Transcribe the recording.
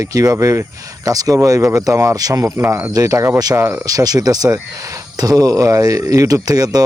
কিভাবে কাজ করবো, এইভাবে তো আমার সম্ভব না, যে টাকা পয়সা শেষ হইতেছে। তো ইউটিউব থেকে তো।